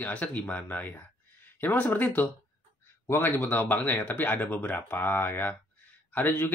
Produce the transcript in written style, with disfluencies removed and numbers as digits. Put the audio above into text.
Aset gimana ya? Ya memang seperti itu. Gua nggak nyebut nama banknya ya, tapi ada beberapa ya. Ada juga.